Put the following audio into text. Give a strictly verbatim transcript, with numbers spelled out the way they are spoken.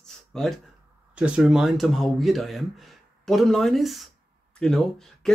right? Just to remind them how weird I am. Bottom line is, you know, get